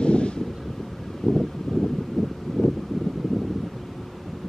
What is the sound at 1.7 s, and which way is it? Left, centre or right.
Wind, centre.